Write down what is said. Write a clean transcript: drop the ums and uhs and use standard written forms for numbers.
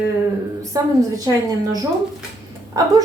Самим звичайним ножом або